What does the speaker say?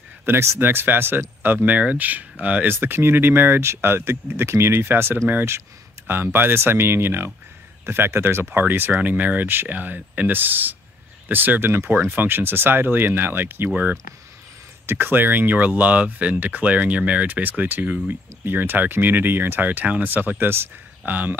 The next facet of marriage is the community marriage, the community facet of marriage. By this I mean, the fact that there's a party surrounding marriage, and this served an important function societally in that, like, you were declaring your love and declaring your marriage basically to your entire community, your entire town and stuff like this.